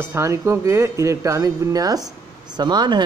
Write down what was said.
स्थानिकों के इलेक्ट्रॉनिक विन्यास समान है।